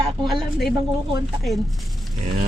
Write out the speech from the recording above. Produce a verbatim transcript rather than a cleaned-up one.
Akong alam na ibang kukontakin. Yeah.